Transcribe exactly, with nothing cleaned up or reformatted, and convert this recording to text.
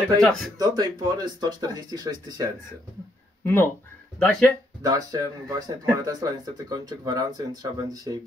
Tej, do tej pory sto czterdzieści sześć tysięcy. No, da się? Da się. Właśnie moja Tesla niestety kończy gwarancję, więc trzeba będzie się jej